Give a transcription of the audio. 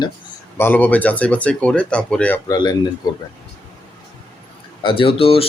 ভালোভাবে যাচাই বাছাই করে তারপরে আপনারা লেনদেন করবেন। আর যেহেতু